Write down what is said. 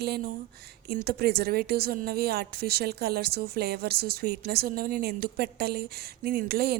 లేను. ఇంత ప్రిజర్వేటివ్స్ ఉన్నవి, artificial colours, flavours, sweetness ఉన్నవి నేను ఎందుకు పెట్టాలి? నేను ఇంట్లో.